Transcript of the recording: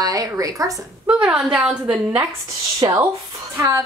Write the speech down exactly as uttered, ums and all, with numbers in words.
By Rae Carson. Moving on down to the next shelf, have